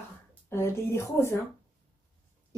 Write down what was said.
Il est rose, hein.